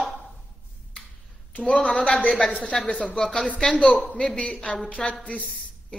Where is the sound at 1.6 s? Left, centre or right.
Left.